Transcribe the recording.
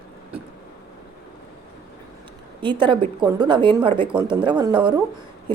ಈ ಥರ ಬಿಟ್ಕೊಂಡು ನಾವೇನು ಮಾಡಬೇಕು ಅಂತಂದರೆ 1 ಅವರು.